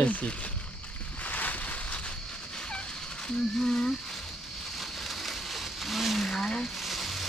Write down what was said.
10. Угу.